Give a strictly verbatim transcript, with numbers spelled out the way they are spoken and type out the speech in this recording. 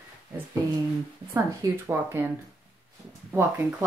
as being, it's not a huge walk-in, walk-in closet.